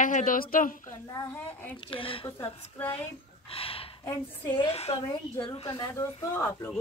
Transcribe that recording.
है दोस्तों। करना है एंड चैनल को subscribe and share comment जरूर करना है दोस्तों। आप लोगों।